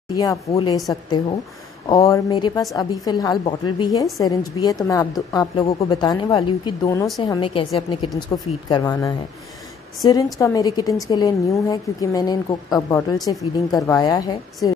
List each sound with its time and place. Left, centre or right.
0.1 s a woman's voice: centre
1.9 s a woman's voice: centre